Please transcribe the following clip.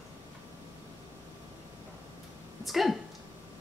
It's good.